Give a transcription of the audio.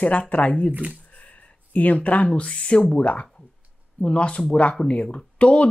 Ser atraído e entrar no seu buraco, no nosso buraco negro. Todo